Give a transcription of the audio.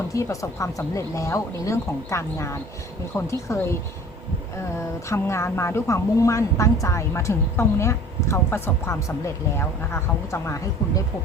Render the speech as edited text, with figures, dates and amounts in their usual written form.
ที่ประสบความสำเร็จแล้วในเรื่องของการงาน เป็นคนที่เคย ทำงานมาด้วยความมุ่งมั่นตั้งใจมาถึงตรงเนี้ยเขาประสบความสำเร็จแล้วนะคะเขาจะมาให้คุณได้พบ